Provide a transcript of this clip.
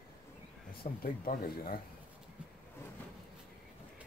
There's some big buggers, you know.